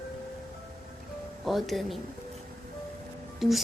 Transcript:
Admin.